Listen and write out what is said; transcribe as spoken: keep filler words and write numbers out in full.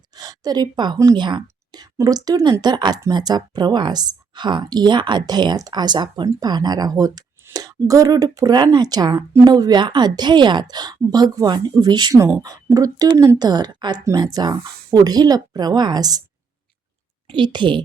तरी पाहून घ्या. मृत्यूनंतर आत्म्याचा प्रवास हा या अध्यायात आज आपण पाहणार आहोत. गरुड पुराणाच्या नवव्या अध्यायात भगवान विष्णू मृत्यूनंतर आत्म्याचा पुढील प्रवास इथे.